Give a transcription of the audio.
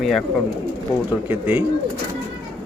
এখন কবুতরকে দেই।